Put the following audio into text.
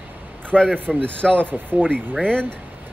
Credit from the seller for 40 grand.